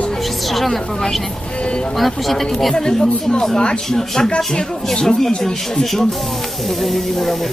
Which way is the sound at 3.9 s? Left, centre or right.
Centre.